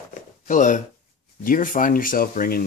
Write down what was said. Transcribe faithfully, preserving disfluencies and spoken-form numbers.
Hello. Do you ever find yourself bringing